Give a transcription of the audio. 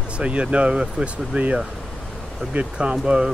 So you'd know if this would be a good combo.